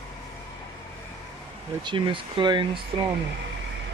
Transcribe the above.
Lecimy z kolejną stroną.